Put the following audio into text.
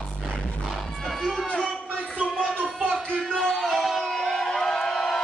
If you drunk, make some motherfucking noise!